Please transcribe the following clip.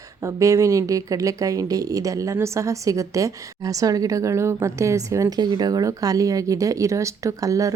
ಬೇವಿನ ಹಿಂಡಿ, ಕಡಲೆಕಾಯಿ ಹಿಂಡಿ ಇದೆಲ್ಲನೂ ಸಹ ಸಿಗುತ್ತೆ. ದಾಸವಾಳ ಗಿಡಗಳು ಮತ್ತು ಸೇವಂತಿಗೆ ಗಿಡಗಳು ಖಾಲಿಯಾಗಿದೆ. ಇರೋಷ್ಟು ಕಲ್ಲರು.